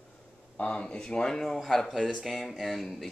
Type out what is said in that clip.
If you want to know how to play this game and the